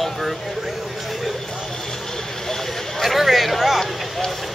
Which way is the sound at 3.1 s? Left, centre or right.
Centre.